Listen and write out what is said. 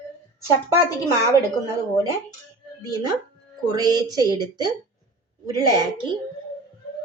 ചപ്പാത്തിക്ക് മാവെടുക്കുന്നത് പോലെ ഇതിൽ നിന്ന് കുറേശ്ശെ എടുത്ത് ഉരുളയാക്കി.